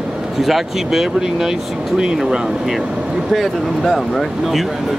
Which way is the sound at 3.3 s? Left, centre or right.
Centre.